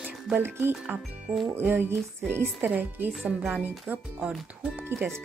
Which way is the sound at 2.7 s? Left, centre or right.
Right.